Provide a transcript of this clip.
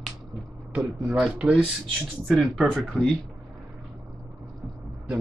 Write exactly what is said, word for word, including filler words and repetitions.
Put it in the right place. It should fit in perfectly. Then